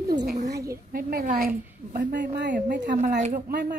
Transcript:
ไม่ไม่ไรไม่ไม่ไม่ไม่ทำอะไรลูกไม่ไม่